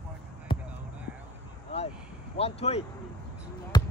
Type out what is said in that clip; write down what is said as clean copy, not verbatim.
Rồi, 1-3.